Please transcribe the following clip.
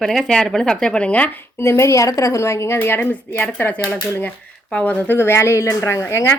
பண்ணுங்கள், ஷேர் பண்ணுங்கள், சப்ஸ்கிரைப் பண்ணுங்கள். இந்தமாரி இடத்துல வாங்கிங்க. அந்த இடத்துல எவ்வளோ சொல்லுங்கள். ஒருத்தருக்கு வேலையே இல்லைன்றாங்க. ஏங்க.